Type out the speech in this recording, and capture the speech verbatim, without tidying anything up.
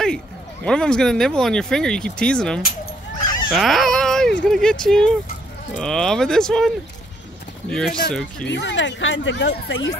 One of them's gonna nibble on your finger. You keep teasing him. Ah, he's gonna get you. Oh, but this one? You're so cute. These are the kinds of goats that you